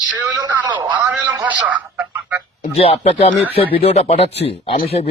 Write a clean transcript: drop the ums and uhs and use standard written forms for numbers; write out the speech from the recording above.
সে হলো কালো আর আমি হলাম ফর্সা। যে আপনাকে আমি সেই ভিডিওটা পাঠাচ্ছি, আমি সেই।